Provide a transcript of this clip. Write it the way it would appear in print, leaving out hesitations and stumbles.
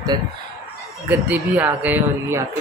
गद्दे भी आ गए और ये आके।